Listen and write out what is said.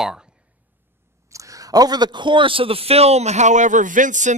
Over the course of the film, however, Vincent